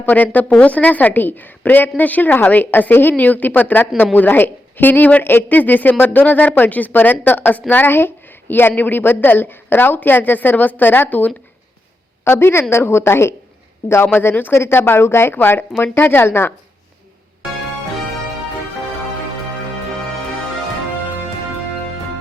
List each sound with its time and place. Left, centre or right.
0.0 s a woman's voice: left
12.2 s a woman's voice: left